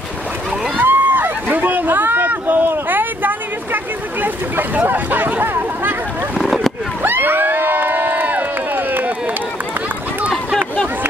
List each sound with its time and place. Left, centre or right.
0.7 s a sound: right
7.0 s crowd: right
10.3 s chatter: centre